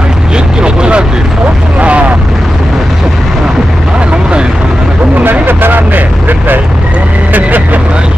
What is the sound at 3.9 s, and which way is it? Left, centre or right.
Vehicle, right.